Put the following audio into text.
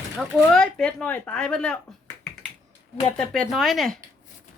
เอาโอ้ยเป็ดน้อยตายไปแล้ว เหยียบแต่เป็ดน้อยเนี่ย